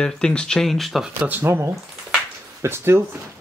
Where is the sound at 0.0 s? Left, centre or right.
Centre.